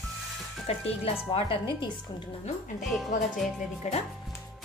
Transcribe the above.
ఒక tea glass వాటర్ని తీసుకుంటున్నాను. అంటే ఎక్కువగా చేయట్లేదు ఇక్కడ.